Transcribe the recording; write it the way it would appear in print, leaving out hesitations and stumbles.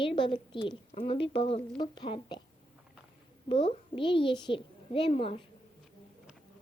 Bir balık değil ama bir balon. Bu pembe. Bu bir yeşil ve mor.